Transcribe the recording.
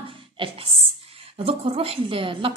ال s. دوك نروح.